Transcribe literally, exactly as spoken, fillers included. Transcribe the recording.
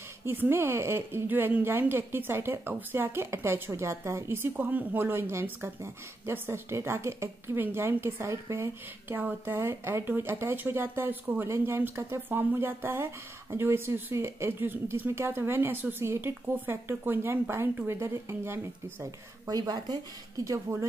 इसमें जो एंजाइम की एक्टिव साइट है उससे आके अटैच हो जाता है। इसी को हम होलो एंजाइम्स कहते हैं। जब सबस्ट्रेट आके एक्टिव एंजाइम के साइट पे क्या होता है, ऐड हो अटैच हो जाता है, उसको होलो एंजाइम्स कहते हैं, फॉर्म हो जाता है। जो जिसमें क्या होता है, when associated cofactor coenzyme bind together enzyme active site. वही बात है कि जब होलो।